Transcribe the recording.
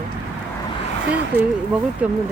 제주도 먹을 게 없는데.